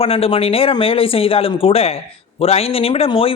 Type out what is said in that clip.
12 மணி நேரம் வேலை செய்தாலும் கூட ஒரு 5 நிமிடம் ஓய்வு.